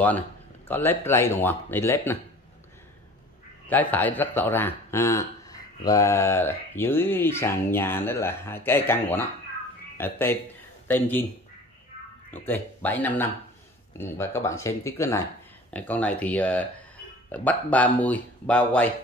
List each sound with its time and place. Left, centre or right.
0.7 s speech: centre
3.6 s speech: centre
12.3 s speech: centre